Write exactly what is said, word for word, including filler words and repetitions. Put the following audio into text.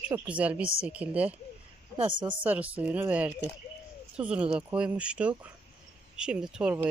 Çok güzel bir şekilde nasıl sarı suyunu verdi. Tuzunu da koymuştuk. Şimdi torbaya.